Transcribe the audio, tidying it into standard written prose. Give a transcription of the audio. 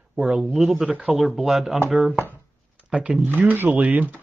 where a little bit of color bled under, I can usually